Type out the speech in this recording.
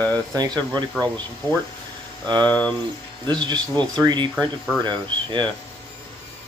Thanks everybody for all the support. This is just a little 3D printed birdhouse, yeah.